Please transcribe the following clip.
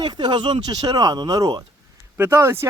Стригти газон чи ще рано, народ? Питались.